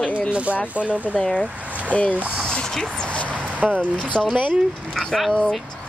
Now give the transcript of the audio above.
And the black one over there is Solomon. So.